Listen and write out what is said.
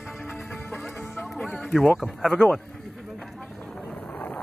You're welcome. Have a good one.